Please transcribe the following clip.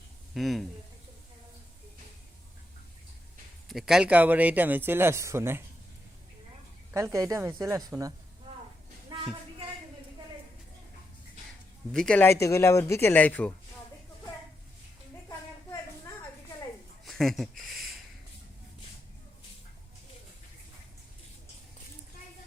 হুম, কালকে আবার এই টাইমে চলে আসবো না? কালকে এই টাইমে চলে আসবো না? বিকেলে আইতে গেলে আবার বিকেলে আইফো।